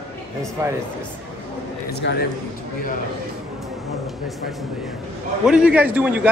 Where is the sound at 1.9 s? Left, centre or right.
Left.